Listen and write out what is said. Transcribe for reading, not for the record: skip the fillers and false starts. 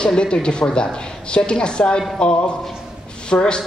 A liturgy for that. Setting aside of first